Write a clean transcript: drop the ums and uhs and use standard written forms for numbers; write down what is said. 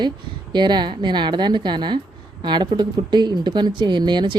ఏరా, నేను ఆడదాన్ని కానా? ఆడపుట్టుకు పుట్టి ఇంటి పని నేను.